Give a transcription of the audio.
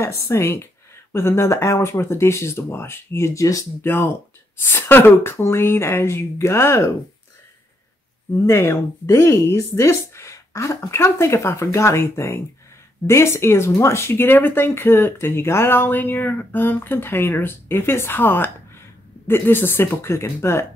That sink with another hour's worth of dishes to wash. You just don't. So clean as you go. Now, I'm trying to think if I forgot anything. This is once you get everything cooked and you got it all in your containers. If it's hot, this is simple cooking, but